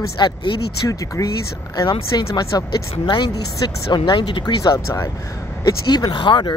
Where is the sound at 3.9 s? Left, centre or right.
Left.